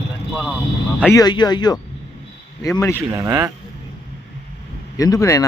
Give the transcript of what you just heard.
అయ్యో అయ్యో అయ్యో, ఏం మనిషి నాన్న, ఎందుకు నైనా?